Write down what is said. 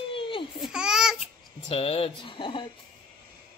Tut.